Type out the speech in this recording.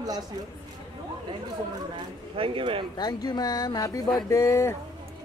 Last year. Thank you so much, ma'am. Thank you, ma'am. Thank you, ma'am. Happy birthday.